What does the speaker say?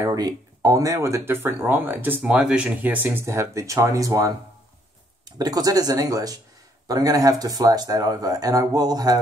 Already on there with a different ROM. Just my version here seems to have the Chinese one, but of course it is in English, but I'm going to have to flash that over, and I will